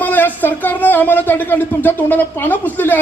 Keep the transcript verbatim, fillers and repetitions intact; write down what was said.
या सरकारनं आम्हाला त्या ठिकाणी तुमच्या तोंडाला पानं पुसलेली.